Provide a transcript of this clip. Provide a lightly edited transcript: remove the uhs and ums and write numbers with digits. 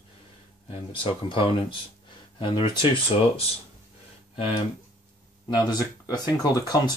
that sell components, and there are two sorts. Now there's a thing called a